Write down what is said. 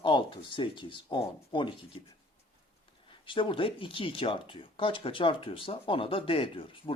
6, 8, 10, 12 gibi. İşte burada hep 2, 2 artıyor. Kaç kaç artıyorsa ona da D diyoruz.